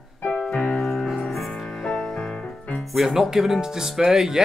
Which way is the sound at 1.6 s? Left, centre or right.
Centre.